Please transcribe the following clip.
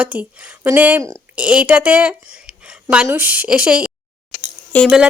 মানে এইটাতে মানুষ এসেই এই মেলা।